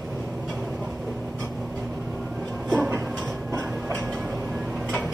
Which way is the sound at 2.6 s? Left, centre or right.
Centre.